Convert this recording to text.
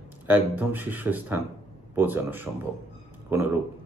একদম শীর্ষস্থান পৌঁছানো সম্ভব, কোনোরূপ।